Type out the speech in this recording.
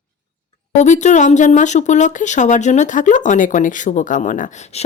পবিত্র রমজান মাস উপলক্ষে সবার জন্য থাকলো অনেক অনেক শুভকামনা।